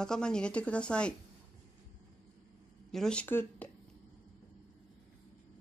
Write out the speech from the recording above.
仲間に入れてください。よろしくって。